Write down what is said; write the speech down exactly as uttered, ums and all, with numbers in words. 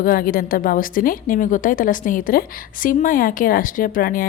ಆಗಿದೆ ಅಂತ ಭಾವಿಸ್ತೀನಿ. ನಿಮಗೆ ಗೊತ್ತಾಯ್ತಲ್ಲ ಸ್ನೇಹಿತರೆ, ಸಿಂಹ ಯಾಕೆ ರಾಷ್ಟ್ರೀಯ ಪ್ರಾಣಿ.